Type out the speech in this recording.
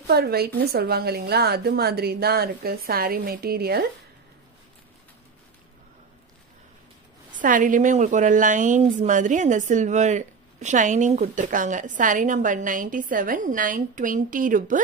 Super வெயிட்னு சொல்லுவாங்க இல்லைங்களா, அது மாதிரி தான் இருக்கு சாரீ மெட்டீரியல். சாரிலையுமே உங்களுக்கு ஒரு லைன்ஸ் மாதிரி அந்த சில்வர் ஷைனிங் கொடுத்துருக்காங்க. Saree number 97, 920 rupees.